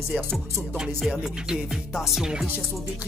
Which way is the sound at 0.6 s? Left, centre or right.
Centre.